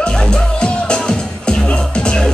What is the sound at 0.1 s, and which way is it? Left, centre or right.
Music, left.